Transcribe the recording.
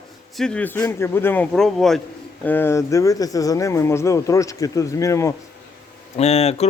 Ці дві свинки будемо пробувати дивитися за ними, можливо, трошечки тут змінимо.